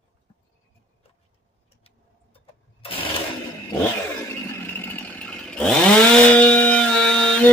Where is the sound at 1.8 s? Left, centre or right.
Left.